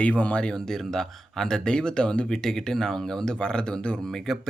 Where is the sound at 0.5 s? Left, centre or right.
Centre.